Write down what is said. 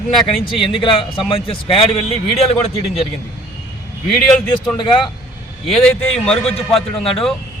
అక్కడి నుంచి ఎన్నికల సంబంధించిన స్క్వాడ్ వెళ్ళి వీడియోలు కూడా తీయడం జరిగింది. వీడియోలు తీస్తుండగా ఏదైతే ఈ మరుగుజ్జు పాత్రుడు ఉన్నాడో